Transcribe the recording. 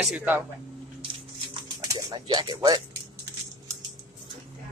I get my jacket wet.